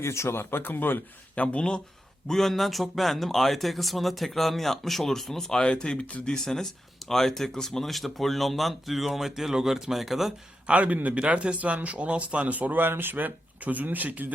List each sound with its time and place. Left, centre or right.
0.0 s speech: left
1.4 s speech: left
2.2 s speech: centre; by 6.3 s left
6.3 s speech: centre
10.7 s speech: right